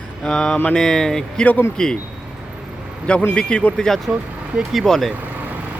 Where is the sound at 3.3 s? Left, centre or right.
Centre.